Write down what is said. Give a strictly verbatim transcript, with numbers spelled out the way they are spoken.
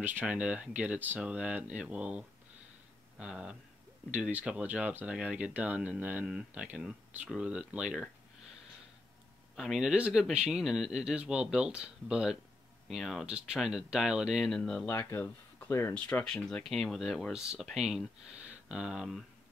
Just trying to get it so that it will uh, do these couple of jobs that I gotta get done, and then I can screw with it later. I mean, it is a good machine, and it, it is well built, but, you know, just trying to dial it in and the lack of clear instructions that came with it was a pain. Um,